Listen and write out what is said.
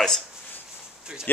Twice. Three times.